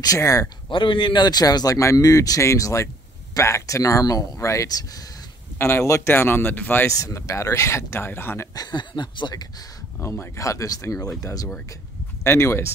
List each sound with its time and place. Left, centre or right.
0.0 s speech: left
1.0 s speech: left
1.8 s speech: left
5.6 s speech: left
6.1 s speech: left
6.9 s speech: left
8.5 s speech: left
9.9 s speech: left
12.2 s speech: left